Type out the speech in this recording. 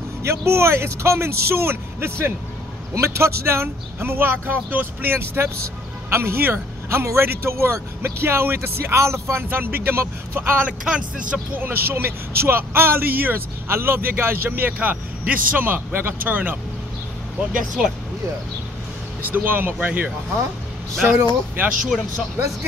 Your boy is coming soon. Listen, when I touch down, I'ma walk off those plane steps. I'm here. I'm ready to work. I can't wait to see all the fans and big them up for all the constant support on the show me throughout all the years. I love you guys, Jamaica. This summer, we're gonna turn up. But guess what? Yeah. It's the warm-up right here. Uh-huh. Shirt off. May I show them something? Let's go.